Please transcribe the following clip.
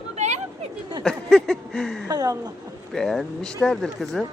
Beğenmediniz. Hay Allah. Beğenmişlerdir kızım.